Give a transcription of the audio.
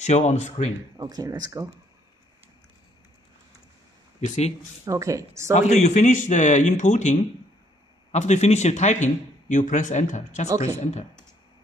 Show on the screen. Okay, let's go. You see? Okay, so after you finish the inputting, after you finish the typing, you press enter. Just press enter.